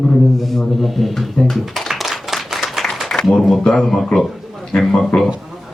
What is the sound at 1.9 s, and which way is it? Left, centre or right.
Clapping, centre.